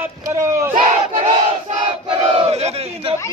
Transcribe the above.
करो, साफ करो, साफ करो।